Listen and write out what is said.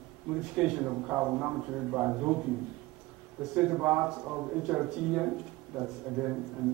Modification of carbon nanotube by doping. The state of art of HRTEM, that's again an